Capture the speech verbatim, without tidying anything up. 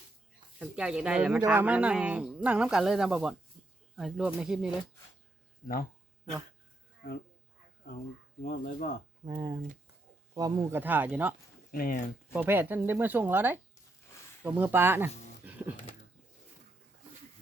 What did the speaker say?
คำเจ้าอยากได้แล้วมา มันจะว่ามานั่ง ถามแม่ นั่งน้ำกันเลยนะบ่บ่อนอ่ะรวมในคลิปนี้เลย เนาะ เอา เอางอดเลยบ่ แม่นเพราะว่าหมู่กระถ่าอยู่เนาะ แม่น พอแพทย์ท่านได้เมื่อส่งแล้วได้ก็มือปลาน่ะ